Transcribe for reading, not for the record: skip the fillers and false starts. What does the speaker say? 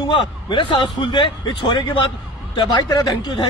दूंगा, मेरे सांस फूल दे इस छोरे की बात। तो भाई तेरा धनचोद है।